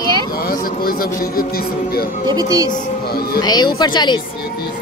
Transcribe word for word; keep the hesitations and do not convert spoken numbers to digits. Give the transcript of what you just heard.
यहाँ से कोई सा भी लीजिए तीस रुपया। ये भी तीस। हाँ, ये ये ऊपर चालीस। ये तीस।